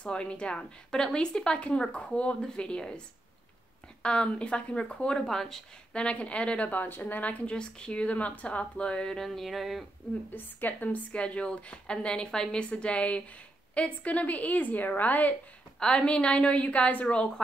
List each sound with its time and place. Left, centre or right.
0.0 s a woman's voice: left
4.0 s speech: left
5.2 s a woman's voice: centre
5.9 s speech: left
6.7 s a woman's voice: left
7.5 s speech: centre
9.2 s a sound: centre
10.3 s a woman's voice: left
11.1 s a woman's voice: left
15.8 s speech: centre